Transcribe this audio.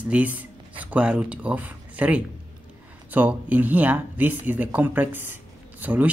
This square root of 3. So in here, this is the complex solution.